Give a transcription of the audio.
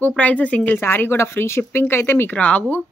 Price, single sari కూడా free shipping అయితే మీకు రావు.